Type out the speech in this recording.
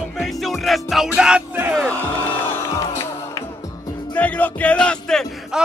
Me hice un restaurante. Negro, quedaste.